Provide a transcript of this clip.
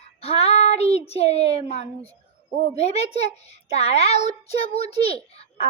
ভারী ছেলে মানুষ। ও ভেবেছে তারা উঠছে বুঝি।